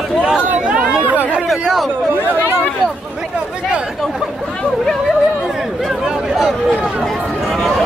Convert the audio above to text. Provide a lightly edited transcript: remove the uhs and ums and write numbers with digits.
Look up, look up, look up.